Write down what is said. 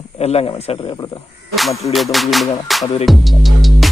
എല്ലാം കമൻസ് ആയിട്ട് രേഖപ്പെടുത്തുക. മറ്റൊരു വീഡിയോ ആയിട്ട് നമുക്ക് വീണ്ടും കാണാം. അതുവരേക്കും.